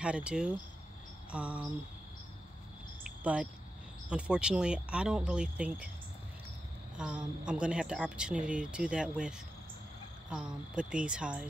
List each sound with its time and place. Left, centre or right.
0.0 s speech: centre
4.1 s speech: centre
7.0 s speech: centre
10.3 s speech: centre